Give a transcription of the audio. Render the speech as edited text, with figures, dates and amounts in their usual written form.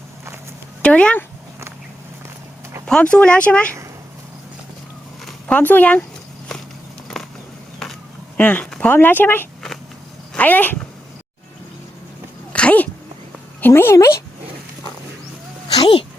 เจอยัง พร้อมสู้แล้วใช่ไหม พร้อมสู้ยัง อ่ะพร้อมแล้วใช่ไหม ไปเลย ใคร เห็นไหมเห็นไหม ใคร